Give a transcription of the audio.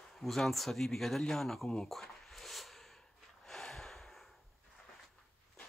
Usanza tipica italiana comunque.